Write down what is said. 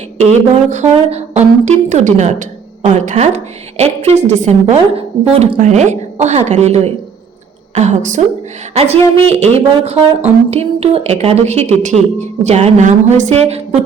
এই বৰ্ষৰ অন্তিমটো দিনত, অৰ্থাৎ 31 ডিচেম্বৰ বুধবাৰে অহাকালিলৈ। আহকচোন, আজি আমি এই বৰ্ষৰ অন্তিমটো একাদশী তিথি, যাৰ নাম হৈছে।